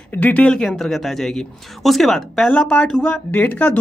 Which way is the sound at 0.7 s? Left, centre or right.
Centre.